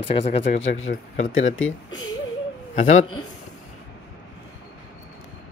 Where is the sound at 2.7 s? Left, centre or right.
Left.